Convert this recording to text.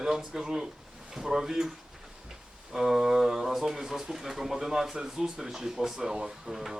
Я вам скажу, провів разом із заступником 11 зустрічей по селах.